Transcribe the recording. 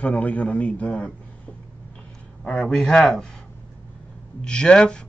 Definitely going to need that. All right, we have Jeff